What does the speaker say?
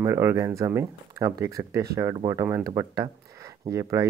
Organza में आप देख सकते हैं shirt, bottom and दुपट्टा। ये प्राइस।